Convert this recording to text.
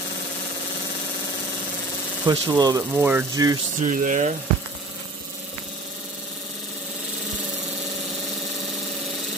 Push a little bit more juice through there.